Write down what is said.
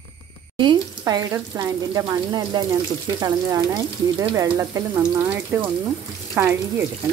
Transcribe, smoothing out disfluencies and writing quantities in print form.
ഈ സ്പൈഡർ പ്ലാന്റിന്റെ മണ്ണെല്ലാം ഞാൻ കുത്തി കളഞ്ഞതാണ്. ഇത് വെള്ളത്തിൽ നന്നായിട്ട് ഒന്ന് കഴുകിയെടുക്കണം.